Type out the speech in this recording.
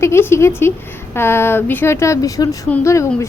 থেকেই শিখেছি। বিষয়টা ভীষণ সুন্দর এবং।